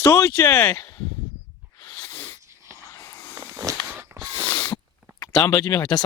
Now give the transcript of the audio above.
Stójcie! Tam będziemy jechać na